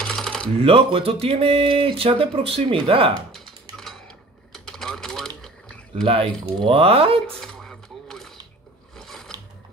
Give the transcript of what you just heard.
Loco, esto tiene chat de proximidad. Like what?